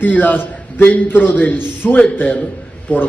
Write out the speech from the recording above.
Dentro del suéter por